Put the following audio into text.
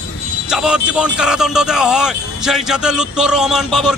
যাবজ্জীবন কারাদণ্ড দেওয়া হয়। সেই সাথে লুৎফর রহমান বাবর।